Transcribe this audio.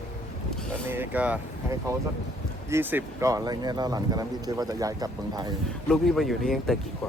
ตอนนี้ก็ให้เขาสัก20ก่อนอะไรเงี้ยแล้วหลังจากนั้นพี่คิดว่าจะย้ายกลับเมืองไทย ลูกพี่มาอยู่นี่ตั้งแต่กี่ขวบ?